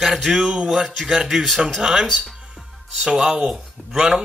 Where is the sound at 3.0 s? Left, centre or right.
Centre.